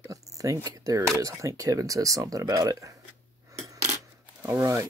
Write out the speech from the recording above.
I think there is. I think Kevin says something about it. All right.